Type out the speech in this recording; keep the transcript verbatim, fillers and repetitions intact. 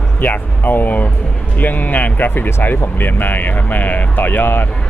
อยากเอาเรื่องงาน graphic design ที่ผมเรียนมาอย่างเงี้ยครับมาต่อยอด